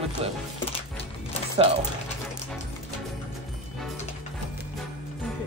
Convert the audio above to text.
With blue. So.